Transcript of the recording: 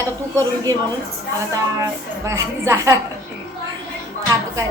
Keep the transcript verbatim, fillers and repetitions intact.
आता तू करून घे म्हणून. तर आता बघा, जा हात दुखायला.